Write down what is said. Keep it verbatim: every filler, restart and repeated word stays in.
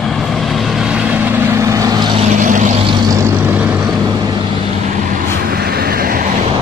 (no speech)